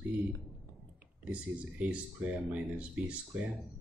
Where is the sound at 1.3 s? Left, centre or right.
Right.